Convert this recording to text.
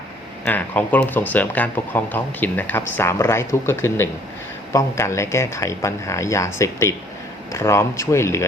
ของกรมส่งเสริมการปกครองท้องถิ่นนะครับ3ไร้ทุกข์ก็คือ 1. ป้องกันและแก้ไขปัญหายาเสพติด พร้อมช่วยเหลือ